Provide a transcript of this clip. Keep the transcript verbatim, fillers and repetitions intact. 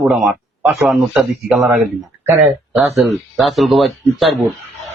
Vote আমার পাঁচশো আর নোটটা দিচ্ছি কালার আগের দিন। কারে? রাসেল, রাসেল গোবাই চার ভোট।